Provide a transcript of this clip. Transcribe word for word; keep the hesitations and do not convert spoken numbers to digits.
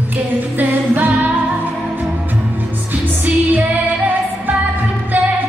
Que te vas si eres parte.